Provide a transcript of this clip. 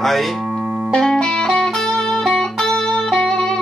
Ahí.